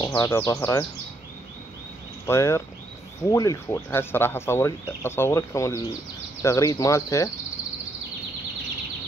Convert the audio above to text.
وهذا ظهره طير full ال full. هسه راح أصور لكم التغريد مالته.